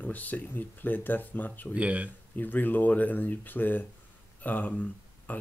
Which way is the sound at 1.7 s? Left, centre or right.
Right.